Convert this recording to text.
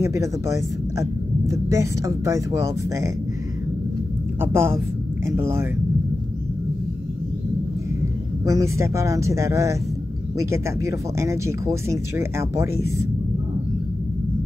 A bit of the best of both worlds there, above and below. When we step out onto that earth, we get that beautiful energy coursing through our bodies.